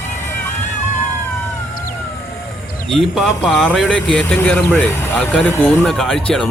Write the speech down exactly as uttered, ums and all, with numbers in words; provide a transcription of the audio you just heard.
Jeep ആ പാറയുടെ കയറ്റം കയറുമ്പോഴേ ആൾക്കാർ കൂവുന്ന കാഴ്ചയാണ്.